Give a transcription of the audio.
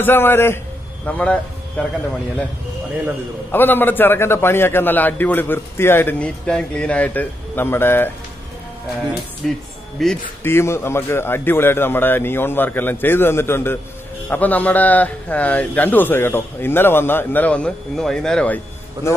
ആശാമാരെ, നമ്മുടെ ചെറുക്കന്റെ പണിയല്ലേ? പണിയെല്ലാം തീർന്നു. അപ്പൊ നമ്മുടെ ചെറുക്കന്റെ പണിയൊക്കെ നല്ല അടിപൊളി വൃത്തിയായിട്ട് neat and clean ആയിട്ട് നമ്മുടെ ബീറ്റ്സ് ടീം നമുക്ക് അടിപൊളിയായിട്ട് നമ്മുടെ നിയോൺ വർക്ക് എല്ലാം ചെയ്തു തന്നിട്ടുണ്ട്. അപ്പൊ നമ്മുടെ 2 ദിവസമായി കേട്ടോ, ഇന്നലെ വന്ന് ഇന്ന് വൈകുന്നേരമായി. ഇന്ന്.